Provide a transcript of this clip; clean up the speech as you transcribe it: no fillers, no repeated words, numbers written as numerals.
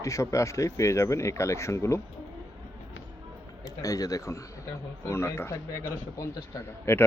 শপে আসলেই পেয়ে যাবেন এই কালেকশনগুলো। এই যে দেখুন ওড়নাটা। থাকবে 1150 টাকা। এটা।